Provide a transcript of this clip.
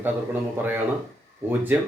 കിട്ടാത്തവർക്ക് നമ്മൾ പറയുകയാണ് 0.